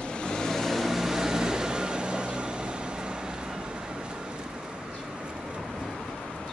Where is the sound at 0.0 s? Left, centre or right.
Centre; by 4.2 s right.